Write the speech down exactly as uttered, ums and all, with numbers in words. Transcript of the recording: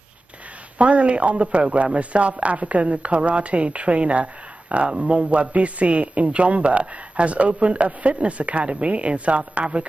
Finally on the program, a South African karate trainer, uh, Monwabisi Njomba, has opened a fitness academy in South Africa.